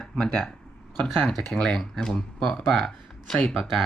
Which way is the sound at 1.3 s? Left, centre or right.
Centre.